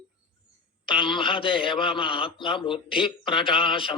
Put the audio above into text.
തം ഹ ദേവമാത്മബുദ്ധിപ്രകാശം.